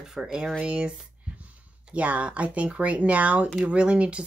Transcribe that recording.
For Aries. Yeah, I think right now you really need to